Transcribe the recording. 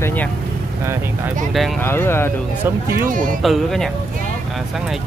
Đây nha. Hiện tại Phương đang ở đường Xóm Chiếu, quận 4 cả nhà. Sáng nay.